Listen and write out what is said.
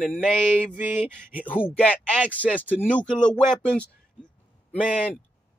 The Navy, who got access to nuclear weapons, man.